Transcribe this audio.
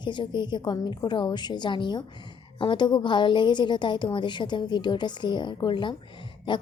দেখেছো কে কে কমেন্ট করে অবশ্যই জানিও। আমার তো খুব ভালো লেগেছিলো, তাই তোমাদের সাথে আমি ভিডিওটা শেয়ার করলাম। দেখো।